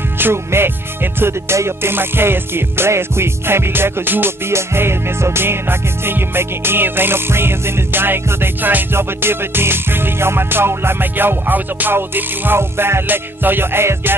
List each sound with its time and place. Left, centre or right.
0.2 s music: right
4.5 s music: right